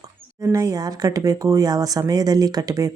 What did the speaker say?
ಇದನ್ನು ಯಾರು ಕಟ್ಟಬೇಕು, ಯಾವ ಸಮಯದಲ್ಲಿ ಕಟ್ಟಬೇಕು?